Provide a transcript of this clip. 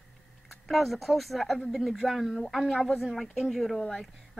That was the closest I've ever been to drowning. I mean, I wasn't like injured or like.